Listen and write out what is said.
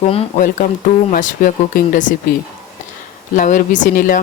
Welcome to Masfia cooking recipe. লাউয়ের বিচি নিলাম।